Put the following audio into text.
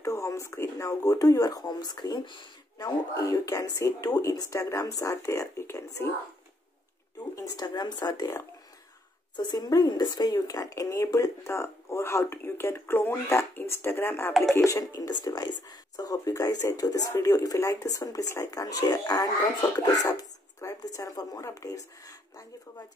To home screen. Now go to your home screen. Now you can see two Instagrams are there. You can see two Instagrams are there. So simply in this way you can enable the, or how you can clone the Instagram application in this device. So hope you guys enjoy this video. If you like this one, please like and share, and don't forget to subscribe the channel for more updates. Thank you for watching.